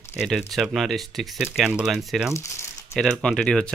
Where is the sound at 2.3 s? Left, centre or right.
Left.